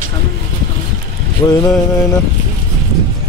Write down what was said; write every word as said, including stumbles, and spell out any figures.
Ayun na, ayun na, ayun na.